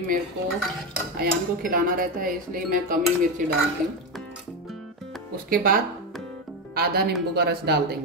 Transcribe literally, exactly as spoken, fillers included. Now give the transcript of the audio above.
मेरे को अयान को खिलाना रहता है इसलिए मैं कम ही मिर्ची डालती हूँ। उसके बाद आधा नींबू का रस डाल देंगे।